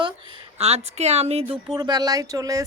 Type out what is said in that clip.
আজকে আমি দুপুরবেলায় চলে।